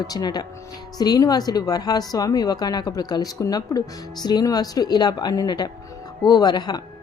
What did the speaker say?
వచ్చినట. శ్రీనివాసుడు వరహాస్వామి ఒకనొకప్పుడు కలుసుకున్నప్పుడు శ్రీనివాసుడు ఇలా అనినట: ఓ వరహ,